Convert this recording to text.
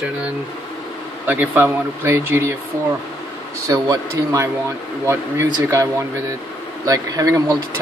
And like if I want to play GTA 4, so what theme I want, what music I want with it, like having a